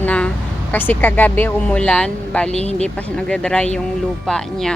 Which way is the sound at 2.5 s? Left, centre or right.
Left.